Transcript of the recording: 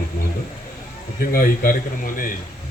ముఖ్యంగా ఈ కార్యక్రమాన్ని.